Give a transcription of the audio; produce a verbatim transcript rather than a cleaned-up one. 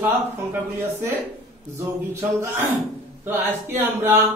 সব সংখ্যাগুলি আছে যৌগিক সংখ্যা। তো আজকে আমরা।